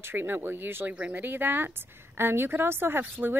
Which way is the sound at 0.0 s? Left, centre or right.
Right.